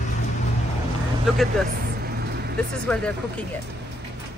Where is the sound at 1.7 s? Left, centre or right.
Right.